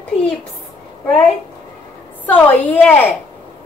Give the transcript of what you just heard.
Peeps, right? So yeah.